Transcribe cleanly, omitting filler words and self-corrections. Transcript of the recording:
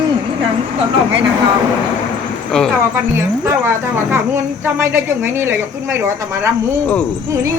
นี่นางตอนลองไงนางเรา เออ ถ้าว่าปันเนี่ยถ้าว่าข้าวนวลถ้าไม่ได้จึงไงนี่เลยยกขึ้นไม่รอแต่มารำมู เออ นี่